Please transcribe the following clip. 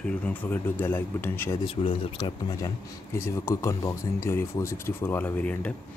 Don't forget to the like button, share this video and subscribe to my channel. ये सिर्फ quick unboxing थी और ये 464 वाला वेरिएंट है।